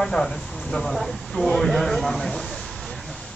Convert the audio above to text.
Two over here and one there.